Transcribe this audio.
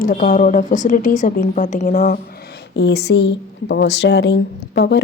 இந்த காரோட ஃபெசிலிட்டிஸ் அப்படின்னு பார்த்தீங்கன்னா AC, power steering, power.